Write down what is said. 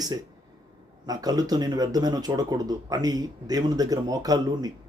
నా కళ్ళుతో నేను వ్యర్థమైన చూడకూడదు అని దేవుని దగ్గర మోకాళ్ళుని.